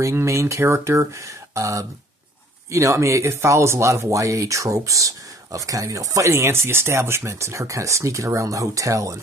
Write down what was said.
Main character. You know, I mean, it follows a lot of YA tropes of kind of, you know, fighting against the establishment and her kind of sneaking around the hotel and